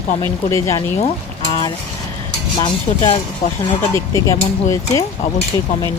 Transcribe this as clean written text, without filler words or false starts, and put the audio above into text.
Comment করে জানিও। আর মাংসটা কষানোটা দেখতে কেমন হয়েছে অবশ্যই কমেন্ট।